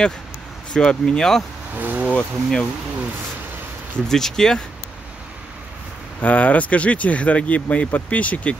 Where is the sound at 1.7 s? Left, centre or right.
Right.